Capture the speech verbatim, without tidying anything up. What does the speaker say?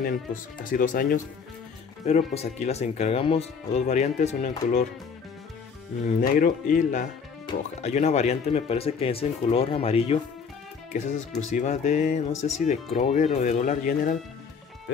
Tienen pues casi dos años, pero pues aquí las encargamos a dos variantes, una en color negro y la roja. Hay una variante, me parece que es en color amarillo, que esa es exclusiva de, no sé si de Kroger o de Dollar General.